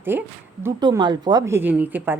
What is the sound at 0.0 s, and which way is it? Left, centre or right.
A woman's voice, centre.